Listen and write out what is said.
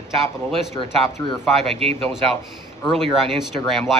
Top of the list or a top 3 or 5. I gave those out earlier on Instagram Live.